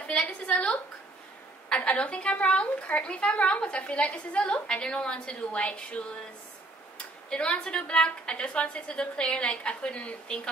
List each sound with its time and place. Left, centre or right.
0.0 s a woman's voice: left
7.2 s a woman's voice: left